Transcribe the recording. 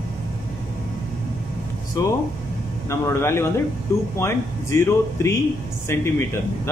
So நம்மளோட value வந்து 2.03 centimetre.